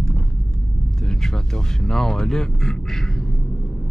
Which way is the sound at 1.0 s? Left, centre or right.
Centre.